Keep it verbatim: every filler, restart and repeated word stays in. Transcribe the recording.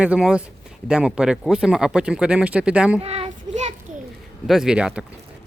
Ми домовились, йдемо перекусимо, а потім куди ми ще підемо? На святки. До звіряток.